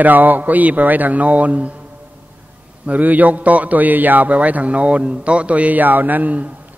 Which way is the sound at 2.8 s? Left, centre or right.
Right.